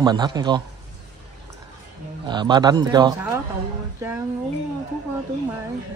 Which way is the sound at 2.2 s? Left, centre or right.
Centre.